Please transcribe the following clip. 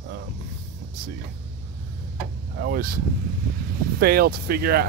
Let's see. I always fail to figure out